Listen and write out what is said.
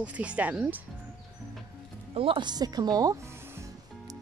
Multi-stemmed. A lot of sycamore.